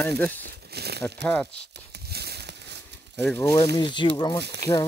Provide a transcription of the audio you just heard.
This attached. Êkwa mici-wîkamik.